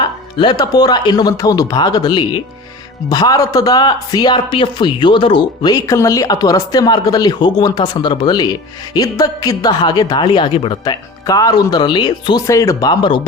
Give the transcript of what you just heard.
ಲೆತಪೋರಾ ಎನ್ನುವಂಥ ಒಂದು ಭಾಗದಲ್ಲಿ ಭಾರತದ ಸಿಆರ್ಪಿಎಫ್ ಯೋಧರು ವೆಹಿಕಲ್ನಲ್ಲಿ ಅಥವಾ ರಸ್ತೆ ಮಾರ್ಗದಲ್ಲಿ ಹೋಗುವಂತಹ ಸಂದರ್ಭದಲ್ಲಿ ಇದ್ದಕ್ಕಿದ್ದ ಹಾಗೆ ದಾಳಿಯಾಗಿ ಬಿಡುತ್ತೆ. ಕಾರೊಂದರಲ್ಲಿ ಸೂಸೈಡ್ ಬಾಂಬರ್ ಒಬ್ಬ.